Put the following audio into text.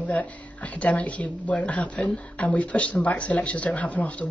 That academically won't happen, and we've pushed them back so lectures don't happen after.